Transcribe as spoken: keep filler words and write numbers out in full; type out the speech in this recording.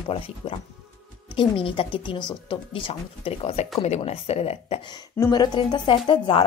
Po' la figura. E un mini tacchettino sotto, diciamo tutte le cose come devono essere dette. Numero trentasette, Zara.